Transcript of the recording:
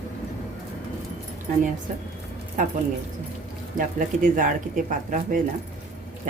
आणि असं थापून घ्यायचं. म्हणजे आपला किती जाड किती पातळ हवे ना.